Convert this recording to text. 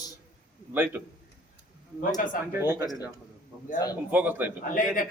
Light, ಒಂದು focus light.